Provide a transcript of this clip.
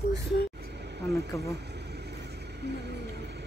А на кого? На меня.